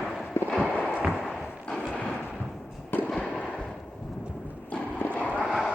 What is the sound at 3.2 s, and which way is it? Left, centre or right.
Fireworks, left.